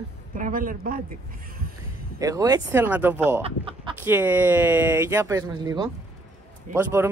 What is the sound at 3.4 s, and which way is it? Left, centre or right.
Speech, right.